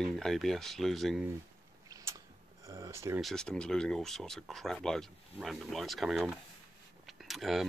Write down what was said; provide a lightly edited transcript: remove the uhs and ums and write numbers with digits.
ABS, losing steering systems, losing all sorts of crap, loads of random lights coming on.